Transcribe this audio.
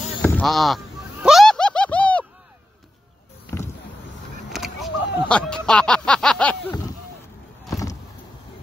My God.